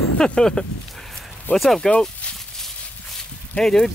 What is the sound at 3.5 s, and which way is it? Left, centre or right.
Speech, centre.